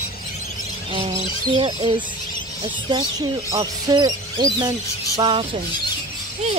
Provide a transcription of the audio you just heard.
And here is a statue of Sir Edmund Barton. Here.